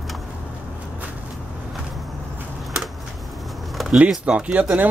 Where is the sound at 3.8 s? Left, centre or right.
Centre.